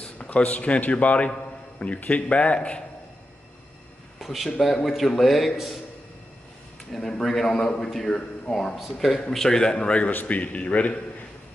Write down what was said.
Close as you can to your body. When you kick back, push it back with your legs, and then bring it on up with your arms, okay? Let me show you that in regular speed. Are you ready?